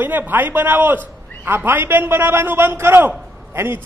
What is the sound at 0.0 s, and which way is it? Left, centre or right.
A man's voice, right.